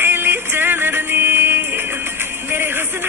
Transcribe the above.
मेरे हुस्न।